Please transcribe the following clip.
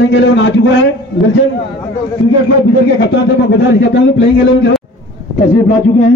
Playing 11 आ चुका है। गुलशन cricket club Bidar के कप्तान से मैं गुजारिश करता हूँ प्लेइंग 11 के तशरीफ ला चुके हैं।